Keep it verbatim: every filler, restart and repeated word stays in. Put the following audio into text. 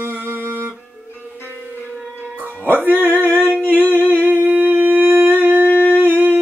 風に。